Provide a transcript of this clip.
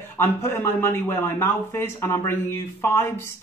I'm putting my money where my mouth is and I'm bringing you 5